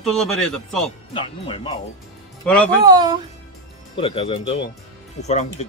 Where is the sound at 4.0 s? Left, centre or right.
Centre.